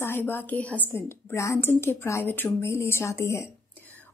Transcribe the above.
साहिबा के husband Brandon के प्राइवेट रूम में ले जाती है।